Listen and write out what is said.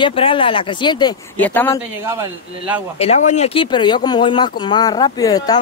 A esperar la creciente y estaban. ¿Te llegaba el agua? El agua ni aquí, pero yo como voy más rápido estaba.